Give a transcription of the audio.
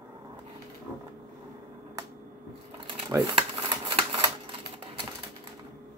Wait.